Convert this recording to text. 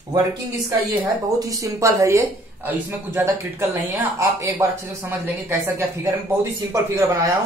Working इसका ये है, बहुत ही सिंपल है ये, इसमें कुछ ज्यादा क्रिटिकल नहीं है। आप एक बार अच्छे से समझ लेंगे कैसा क्या फिगर है। बहुत ही सिंपल फिगर बनाया हूं।